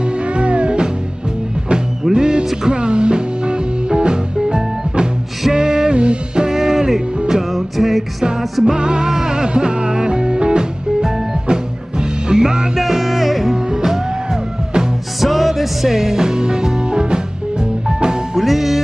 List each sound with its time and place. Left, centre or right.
0.3 s music: right
2.1 s music: centre
6.5 s music: centre
8.6 s music: right
12.7 s music: centre
13.7 s music: centre
15.1 s music: centre
18.3 s music: centre